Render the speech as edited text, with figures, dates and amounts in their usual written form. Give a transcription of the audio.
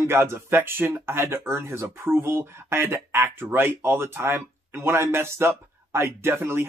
God's affection. I had to earn his approval. I had to act right all the time. And when I messed up, I definitely